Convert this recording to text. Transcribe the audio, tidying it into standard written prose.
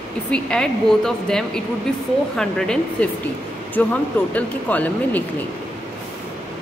If we add both of them, it would be 450, जो हम total के column में लिख लेंगे।